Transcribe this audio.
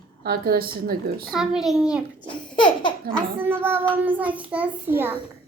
Arkadaşların da görsün. Kahverengi yapacağım. Tamam. Aslında babamın saçları siyah.